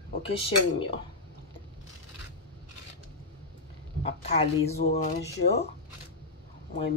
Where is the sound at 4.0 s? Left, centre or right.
Centre.